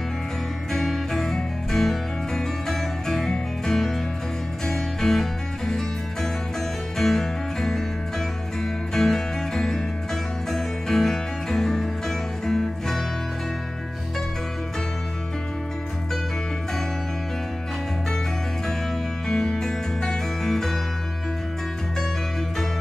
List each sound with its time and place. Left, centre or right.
0.7 s music: centre
8.9 s music: centre
19.2 s music: centre